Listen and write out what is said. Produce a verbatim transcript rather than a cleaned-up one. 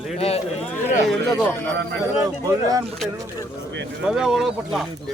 ಎಲ್ಲದು ಭವ್ಯ ಅನ್ಬಿಟ್ಟು ಭವ್ಯ ಹೋಗ್ಬಿಟ್ಲ.